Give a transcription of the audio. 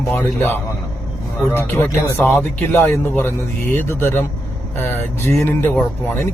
പാടില്ല, ഒതുക്കി വെക്കാൻ സാധിക്കില്ല എന്ന് പറയുന്നത് ഏത് തരം ജീനിന്റെ കുഴപ്പമാണ്?